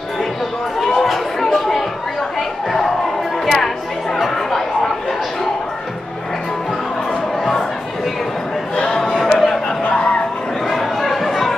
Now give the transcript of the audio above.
Are you okay? Are you okay? Yeah.